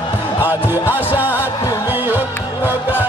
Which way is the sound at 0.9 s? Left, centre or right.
Left.